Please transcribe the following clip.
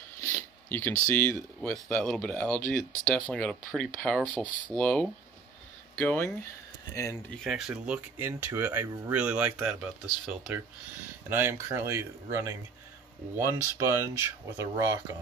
You can see with that little bit of algae, it's definitely got a pretty powerful flow going, and you can actually look into it. I really like that about this filter. And I am currently running one sponge with a rock on.